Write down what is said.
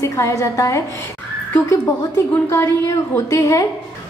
खाया जाता है, क्योंकि बहुत ही गुणकारी ये होते हैं।